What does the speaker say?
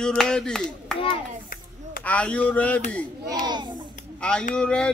You ready? Yes. Are you ready? Yes. Are you ready?